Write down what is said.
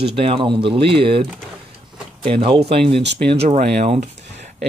Down on the lid, and the whole thing then spins around.